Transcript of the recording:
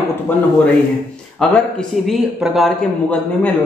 उत्पन्न हो रही है। अगर किसी भी प्रकार के मुकदमे में।